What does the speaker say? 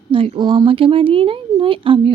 নয় ও আমাকে মানিয়ে নেয়, নয় আমি।